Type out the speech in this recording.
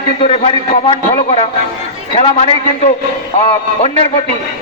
কিন্তু রেফারির command follow করা, খেলা মানেই কিন্তু অন্যের প্রতি।